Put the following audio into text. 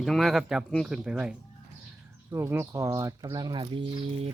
ลงมาครับ จับมันขึ้นไปไว้ ลูกนกขอดกำลังหาบิน